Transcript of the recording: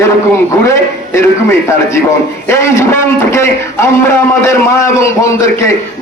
এরকম ঘুরে, এরকমই তার জীবন। এই জীবন থেকে আমরা আমাদের মা এবং বোনদেরকে।